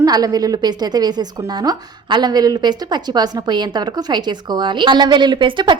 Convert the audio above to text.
అల్లం వెల్లుల్లి పేస్ట్ అయితే వేసేసుకున్నాను. అల్లం వెల్లుల్లి పేస్ట్ పచ్చి వాసన పోయేంత వరకు ఫ్రై చేసుకోవాలి. అల్లం వెల్లుల్లి పేస్ట్ పచ్చి